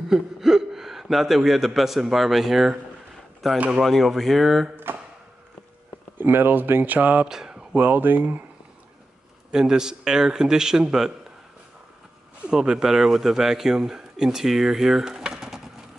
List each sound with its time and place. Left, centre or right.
0.1 s speech: centre
3.5 s speech: right
3.8 s speech: centre
4.9 s a sound: right
6.1 s speech: right
7.2 s a sound: centre
7.7 s speech: right
9.5 s a man's voice: centre
12.4 s a man's voice: centre